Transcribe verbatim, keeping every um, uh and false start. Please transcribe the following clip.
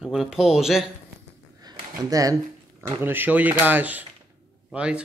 I'm gonna pause it and then I'm gonna show you guys, right?